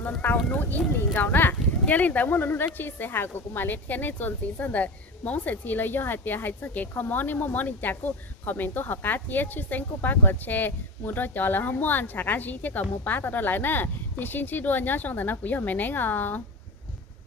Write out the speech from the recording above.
Tàu nú ý liền gạo nè gia đình tới muốn nó đã chia sẻ hà của mà lấy thiên này chuẩn gì xong rồi mong sẽ thì là do hai tiền hay cho cái khó món này món món này chả cô comment tôi học cá chia chứ xem cô ba của che muốn cho cho là không muốn trả cá gì thì có một ba tao lại nè chỉ xin chỉ đua nhá xong rồi nó cũng do mày nén à.